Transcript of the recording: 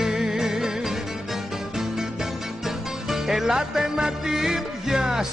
Ελάτε να την πιάσετε.